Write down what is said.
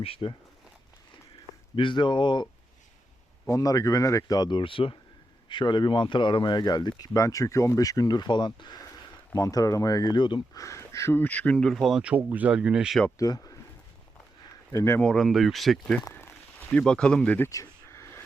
İşte. Biz de onlara güvenerek daha doğrusu şöyle bir mantar aramaya geldik. Ben çünkü 15 gündür falan mantar aramaya geliyordum. Şu 3 gündür falan çok güzel güneş yaptı. Nem oranı da yüksekti. Bir bakalım dedik.